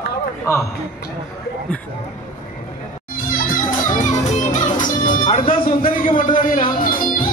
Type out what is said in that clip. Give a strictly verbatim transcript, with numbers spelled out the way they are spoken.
ആ, അടുത്ത സുന്ദരിക്ക് പൊട്ടുതൊടിയിലാ.